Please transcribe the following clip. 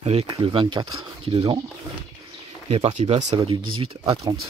Avec le 24 qui est dedans. Et la partie basse, ça va du 18 à 30.